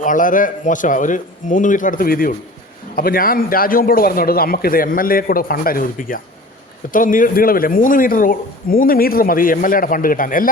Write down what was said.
വളരെ മോശമാണ്. ഒരു 3 മീറ്റർ അടുത്ത് വീതിയുള്ളൂ. അപ്പോൾ ഞാൻ രാജുവമ്പോട് പറഞ്ഞത് നമുക്കിത് MLA കൂടെ ഫണ്ട് അനുവദിപ്പിക്കാം. ഇത്ര നീളമില്ലേ, 3 മീറ്റർ മതി MLAയുടെ ഫണ്ട് കിട്ടാൻ. എല്ലാ